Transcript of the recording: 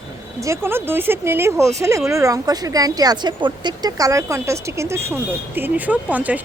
যে কোনো দুই সেট নিলেই হোলসেল। এগুলো রং কষের গ্যারান্টি আছে। প্রত্যেকটা কালার কন্ট্রাস্টই কিন্তু সুন্দর। 350।